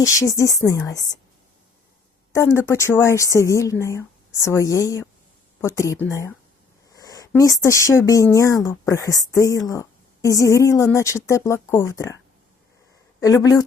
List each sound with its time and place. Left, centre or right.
0.0 s speech: centre
2.3 s speech: centre